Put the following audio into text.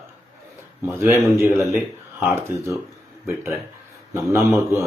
ಮದುವೆ ಮುಂಜಿಗಳಲ್ಲಿ ಹಾಡ್ತಿದ್ದು ಬಿಟ್ಟರೆ ನಮ್ಮ ನಮ್ಮ.